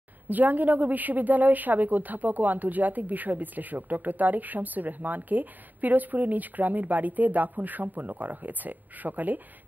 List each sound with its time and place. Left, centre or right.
0.3 s a woman's voice: right